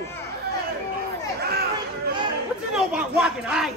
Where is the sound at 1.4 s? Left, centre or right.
Right.